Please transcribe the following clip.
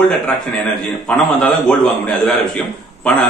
Attraction energy. பணம் வந்தாதான் gold வாங்க முடியும், அது வேற விஷயம். பணம்.